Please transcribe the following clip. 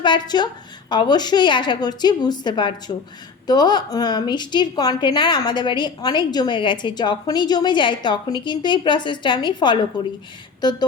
পারছো? অবশ্যই আশা করছি বুঝতে পারছো। তো মিষ্টির কন্টেনার আমাদের বাড়ি অনেক জমে গেছে, যখনই জমে যায় তখনই কিন্তু এই প্রসেসটা আমি ফলো করি। তো।